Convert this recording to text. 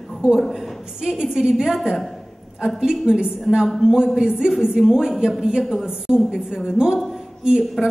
Хор. Все эти ребята откликнулись на мой призыв зимой. Я приехала с сумкой целый нот и